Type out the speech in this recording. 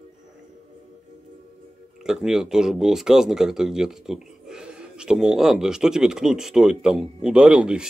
Как мне тоже было сказано как-то где-то тут, что, мол, да что тебе ткнуть стоит, там, ударил, да и все.